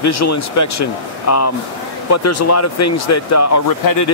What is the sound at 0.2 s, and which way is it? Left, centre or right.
Speech, left.